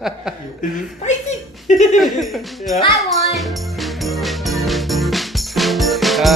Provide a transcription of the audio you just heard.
Is it spicy? Yeah. I won.